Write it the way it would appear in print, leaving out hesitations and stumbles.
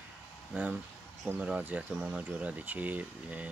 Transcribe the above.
Mənim bu müraciətim ona görədir ki,